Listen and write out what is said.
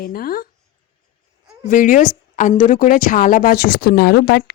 Videos అందరూ కూడా చాలా బాగా చూస్తున్నారు, బట్.